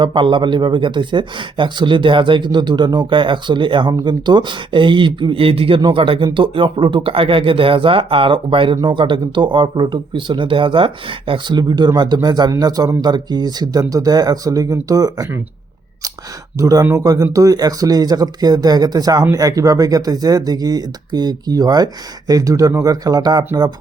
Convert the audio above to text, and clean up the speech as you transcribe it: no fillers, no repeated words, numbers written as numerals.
পাল্লাপাল্লি ভাবে গেতেছে। অ্যাকচুয়ালি দেখা যায় কিন্তু দুটো নৌকা অ্যাকচুয়ালি এখন কিন্তু এইদিকের নৌকাটা কিন্তু অল্পটুকু আগে আগে দেখা যায়, আর বাইরের নৌকাটা কিন্তু অল্পটুকু পিছনে দেখা যায়। অ্যাকচুয়ালি ভিডিওর মাধ্যমে জানি না চরণদার কি সিদ্ধান্ত দেয়। অ্যাকচুয়ালি কিন্তু দুটা নৌকা কিন্তু অ্যাকচুয়ালি এই জায়গা থেকে দেখা গেতেছে এখন একইভাবে গেতেছে। দেখি কি হয় এই দুটো নৌকার খেলাটা আপনারা।